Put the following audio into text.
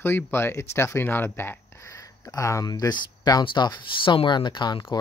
But it's definitely not a bat. This bounced off somewhere on the Concourse.